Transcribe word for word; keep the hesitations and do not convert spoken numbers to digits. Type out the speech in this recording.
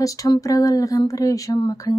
ष्ठं प्रगल्भं परेशम्।